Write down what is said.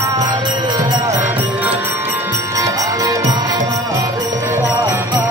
Hare Hare, Hare Rama, Hare Rama.